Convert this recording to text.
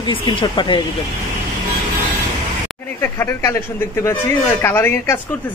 Screenshot পাঠিয়ে দিবেন। এখানে একটা খাটের কালেকশন দেখতে পাচ্ছি, কালারিং এর কাজ করতেছে।